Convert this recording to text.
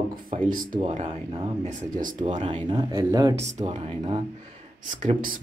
Files ద్వారా అయినా, messages ద్వారా అయినా, అలర్ట్స్ ద్వారా అయినా, స్క్రిప్ట్స్.